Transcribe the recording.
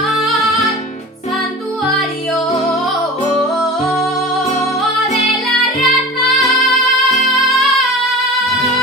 Santuario de la raza.